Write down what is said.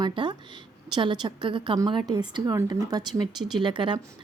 చాలా చక్కగా కమ్మగా టేస్ట్గా ఉంటుంది. పచ్చిమిర్చి, జీలకర్ర.